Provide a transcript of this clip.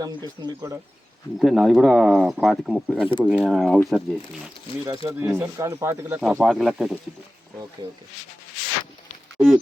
అనిపిస్తుంది మీకు కూడా? అంటే నాది కూడా 25-30 అంటే కొంచెం అవసరం చేసింది. మీరు అశ్రద్ధ చేశారు కానీ 25 లెక్క. 25 లెక్క అయితే వచ్చింది. Okay okay.